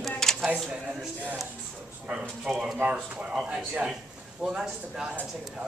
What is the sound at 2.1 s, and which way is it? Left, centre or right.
Speech, centre.